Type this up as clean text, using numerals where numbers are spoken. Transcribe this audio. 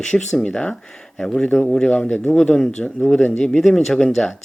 쉽습니다. 우리도 우리 가운데 누구든지 믿음이 적은 자.